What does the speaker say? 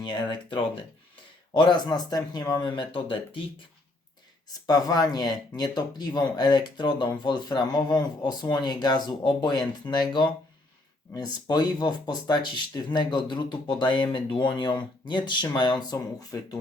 Elektrody. Oraz następnie mamy metodę TIG. Spawanie nietopliwą elektrodą wolframową w osłonie gazu obojętnego. Spoiwo w postaci sztywnego drutu podajemy dłonią nie trzymającą uchwytu.